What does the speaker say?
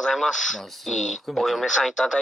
ございます。まあ、いいお嫁さんいただい